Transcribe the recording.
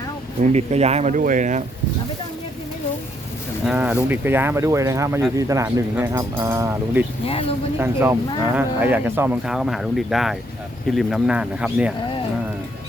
ลุงดิดก็ย้ายมาด้วยนะครับ เราไม่ต้องเงียบใช่ไหมลุง ลุงดิดก็ย้ายมาด้วยนะครับ มาอยู่ที่ตลาดหนึ่งเนี่ยครับลุงดิด เนี่ยลุงคนนี้ ช่างซ่อม เก่งมากเลย ใครอยากจะซ่อมรองเท้าก็มาหาลุงดิดได้ที่ริมน้ำน่านนะครับ เนี่ย